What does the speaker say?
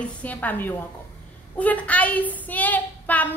Ayisyen pami yo ankò. Ou jwenn Ayisyen pami.